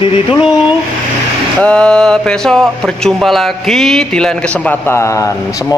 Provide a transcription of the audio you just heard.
Diri dulu. Besok berjumpa lagi di lain kesempatan. Semoga.